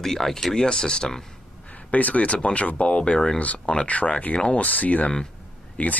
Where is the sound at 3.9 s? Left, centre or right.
Left.